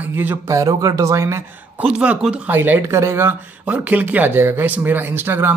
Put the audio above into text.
ये जो पैरों का डिज़ाइन है खुद ब खुद हाईलाइट करेगा और खिल के आ जाएगा। गाइस मेरा इंस्टाग्राम।